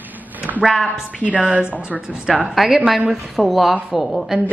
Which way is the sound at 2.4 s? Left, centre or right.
Centre.